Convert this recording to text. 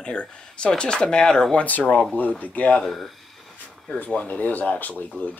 Here. So it's just a matter, once they're all glued together, here's one that is actually glued.